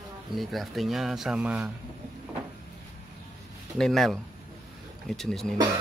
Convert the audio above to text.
Ini graftingnya sama Ninel. Ini jenis Ninel.